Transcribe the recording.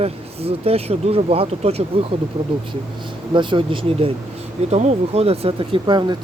З те, що дуже багато точок виходу продукції на сьогоднішній день. І тому виходить це такий певний.